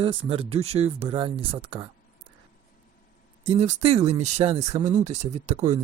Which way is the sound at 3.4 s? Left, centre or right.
Right.